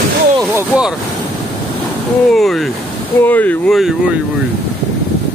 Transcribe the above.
Oh, Akbar. Woi, woi, woi, woi, woi.